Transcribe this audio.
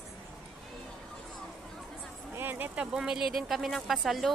Ayan, ito, bumili din kami ng pasalubong.